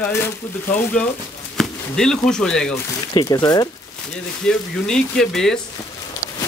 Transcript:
आज आपको दिखाऊंगा, दिल खुश हो जाएगा उसमें। ठीक है सर। ये देखिए यूनिक के बेस।